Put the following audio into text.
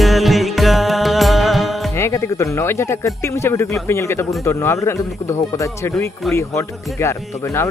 ᱦᱮᱸ ᱜᱟᱛᱮ ᱠᱚ, ᱛᱚ ᱱᱚᱜᱼᱚᱭ ᱡᱟᱦᱟᱸᱴᱟᱜ ᱠᱟᱹᱴᱤᱡ ᱢᱟᱪᱷᱟ ᱵᱷᱤᱰᱤᱭᱳ ᱠᱞᱤᱯ ᱯᱮ ᱧᱮᱞ ᱠᱮᱫ ᱛᱟᱵᱚᱱ, ᱛᱚ ᱱᱚᱣᱟ ᱵᱷᱤᱰᱤᱭᱳ ᱨᱮᱱᱟᱜ ᱧᱩᱛᱩᱢ ᱫᱚᱠᱚ ᱫᱚᱦᱚ ᱠᱟᱫᱟ ᱪᱷᱟᱹᱰᱩᱭ ᱠᱩᱲᱤ ᱦᱚᱴ ᱯᱷᱤᱜᱟᱨ᱾ ᱛᱚᱵᱮ ᱱᱚᱣᱟ